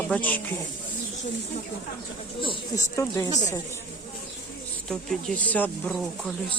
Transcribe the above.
Кабачки. І 110. 150 брокколі.